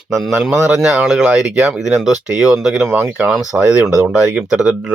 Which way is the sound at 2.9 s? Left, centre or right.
Right.